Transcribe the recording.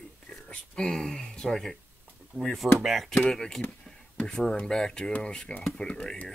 Who cares? So I can refer back to it. I keep referring back to it. I'm just going to put it right here.